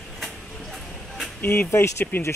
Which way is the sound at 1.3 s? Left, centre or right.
Left.